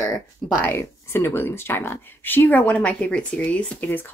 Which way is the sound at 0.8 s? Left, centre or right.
Left.